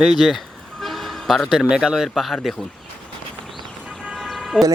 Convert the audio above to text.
এই যে ভারতের মেঘালয়ের পাহাড় দেখুন।